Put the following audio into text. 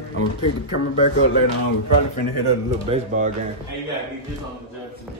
I'm gonna pick the camera back up later on. We probably finna hit up a little baseball game. Hey, you gotta get this on the jump.